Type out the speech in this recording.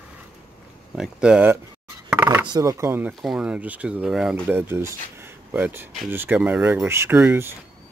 like that. I had silicone in the corner just because of the rounded edges, but I just got my regular screws.